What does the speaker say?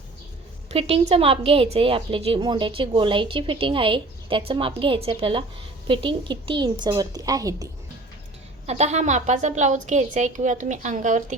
फिटिंगचं माप घ्यायचं आहे. आपली जी मोंढ्याची गोलाईची फिटिंग आहे त्याचं माप घ्यायचं आहे आपल्याला, फिटिंग किती इंचवरती आहे ती. आता हा मापाचा ब्लाऊज घ्यायचा आहे किंवा तुम्ही अंगावरती.